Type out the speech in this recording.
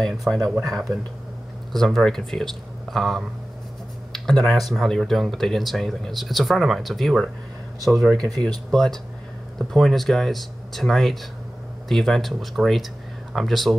And find out what happened, because I'm very confused. And then I asked them how they were doing, but they didn't say anything. It's a friend of mine, it's a viewer, so I was very confused. But the point is, guys, tonight the event was great. I'm just a